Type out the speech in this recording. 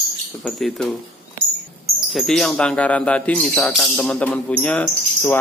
Seperti itu. Jadi yang tangkaran tadi misalkan teman-teman punya